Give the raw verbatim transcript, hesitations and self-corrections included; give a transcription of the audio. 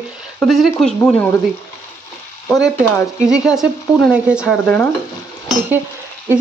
ओह्दी जेह्ड़ी खुशबू निं उड़दी। और एह् प्याज इसी असें भुन्नने के छड्ड देना, ठीक ऐ।